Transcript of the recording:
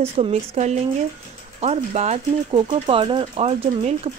इसको मिक्स कर लेंगे और बाद में कोको पाउडर और जो मिल्क।